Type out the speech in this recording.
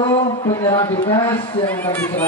Penyerang bebas yang akan diserang.